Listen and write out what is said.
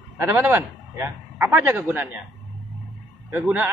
Nah teman-teman, ya, apa aja kegunaannya?